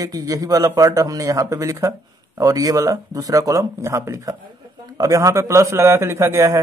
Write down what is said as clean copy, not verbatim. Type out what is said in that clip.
कि यही वाला पार्ट हमने यहाँ पे भी लिखा और ये वाला दूसरा कॉलम यहाँ पे लिखा। अब यहाँ पे प्लस लगा के लिखा गया है।